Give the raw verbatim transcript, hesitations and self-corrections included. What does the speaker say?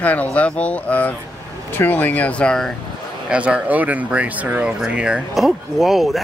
Kind of level of tooling as our as our Odin bracer over here. Oh, whoa, that.